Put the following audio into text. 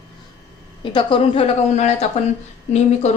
एकदा करून ठेवलं का उन्हाळ्यात आपण नेहमी करून.